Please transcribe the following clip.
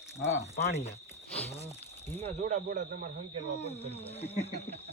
હા. પાણીના. એમાં જોડા બોડા તમારે હંકેલવા પડશે.